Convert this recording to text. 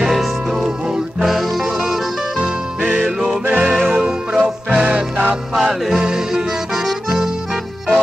Estou voltando, pelo meu profeta falei.